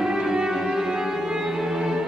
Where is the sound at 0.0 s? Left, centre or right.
Centre.